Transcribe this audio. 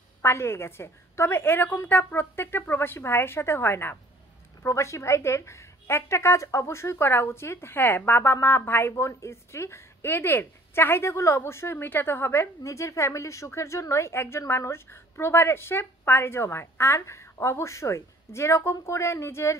পালিয়ে গেছে। তবে এরকমটা প্রত্যেকটা প্রবাসী ভাইয়ের সাথে হয় না। প্রবাসী ভাইদের একটা কাজ অবশ্যই করা উচিত, হ্যাঁ, বাবা মা, ভাই বোন, স্ত্রী, এদের চাহিদাগুলো অবশ্যই মেটাতে হবে। নিজের ফ্যামিলির সুখের জন্যই একজন মানুষ প্রবাসে পাড়ি জমায়। আর অবশ্যই যেরকম করে নিজের